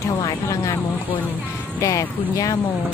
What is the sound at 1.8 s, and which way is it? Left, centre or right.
Speech, left.